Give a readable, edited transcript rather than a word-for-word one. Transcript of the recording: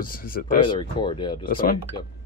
Is it this? Probably the record, yeah. Just this one? Yep.